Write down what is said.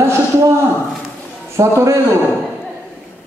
Lâche-toi, sois torero.